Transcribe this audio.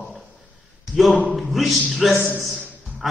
Your rich dresses.